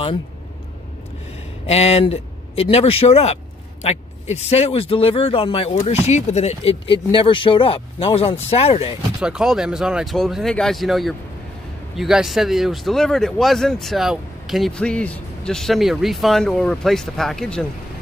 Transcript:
And it never showed up. It said it was delivered on my order sheet, but then it never showed up. And that was on Saturday. So I called Amazon and I told them, I said, hey guys, you know, you guys said that it was delivered. It wasn't. Can you please just send me a refund or replace the package? And